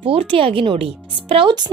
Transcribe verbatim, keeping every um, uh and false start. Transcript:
ಪೂರ್ತಿಯಾಗಿ ನೋಡಿ. ಸ್ಪ್ರೌಟ್ಸ್.